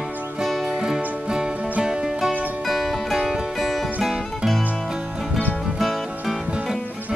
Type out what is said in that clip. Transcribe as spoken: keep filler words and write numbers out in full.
(no speech)